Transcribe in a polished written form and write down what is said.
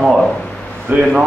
Mort. Dui.